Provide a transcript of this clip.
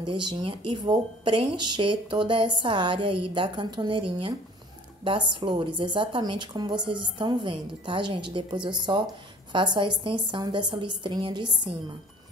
Bandejinha e vou preencher toda essa área aí da cantoneirinha das flores, exatamente como vocês estão vendo, tá, gente? Depois eu só faço a extensão dessa listrinha de cima.